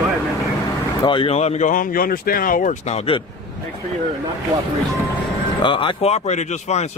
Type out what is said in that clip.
Go ahead, man. Oh, you're going to let me go home? You understand how it works now. Good. Thanks for your not cooperation. I cooperated just fine, sir.